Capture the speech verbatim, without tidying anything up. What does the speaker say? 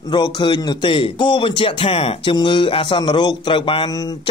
រកឃើញនោះទេ។ គួរបញ្ជាក់ថា ជំងឺអាសន្នរោគត្រូវបាន